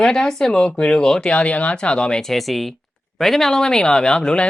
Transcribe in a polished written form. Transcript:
ငယ်တိုက်စစ်မှူးဂွီရိုကိုတရားဒီအငှားချသွားမယ်ချဲဆီ။ပရိသတ်များလုံးပဲမင်္ဂလာပါဗျာ။ဘလူးလန်။